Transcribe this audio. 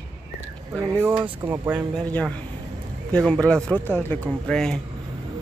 Hola amigos, como pueden ver ya fui a comprar las frutas, le compré.